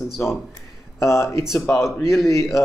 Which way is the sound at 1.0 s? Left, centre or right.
Left.